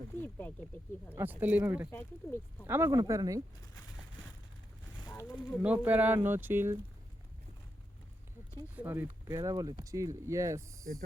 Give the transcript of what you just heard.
কি প্যাকেটে কিভাবে? আচ্ছা, তাহলে এইভাবে রাখি। প্যাকেট মিক্স থাকে। আমার কোনো প্যারা নেই। পাগল হয়ে নো প্যারা, নো চিল। সরি, প্যারা বলে চিল, ইয়েস।